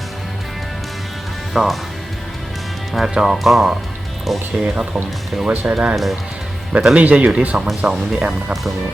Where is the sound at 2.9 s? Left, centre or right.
Centre.